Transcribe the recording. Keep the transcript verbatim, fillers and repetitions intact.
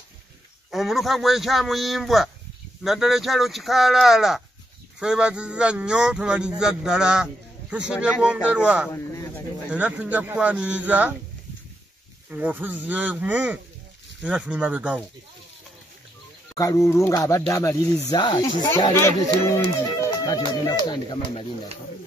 Omuluka gw'Ekyamuyimbwa naddala ekyalo Kikaalaala twebazizza nnyo, twebalizza ddala, tusiimye bwongerwa era tujja kukwaniriza ng'otuzzeemu era tuli mabegawo. Kalulu ng'abadde amaliriza kikyalibadde kirungi, kati ogenda kutandika maama lindako.